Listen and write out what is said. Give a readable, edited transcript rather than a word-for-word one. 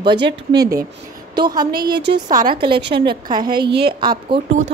Budget में दें। तो हमने ये जो सारा कलेक्शन रखा है ये आपको 2000।